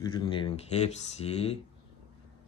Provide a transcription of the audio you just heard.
Ürünlerin hepsi.